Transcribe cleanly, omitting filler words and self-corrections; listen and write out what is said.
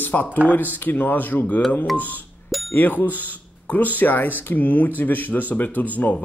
Fatores que nós julgamos erros cruciais que muitos investidores, sobretudo os novatos,